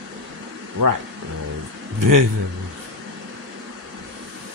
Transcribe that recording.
Right.